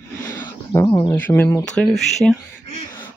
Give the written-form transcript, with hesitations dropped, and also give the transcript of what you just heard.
Non, on n'a jamais montré le chien.